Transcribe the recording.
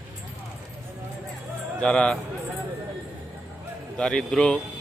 যারা দারিদ্র।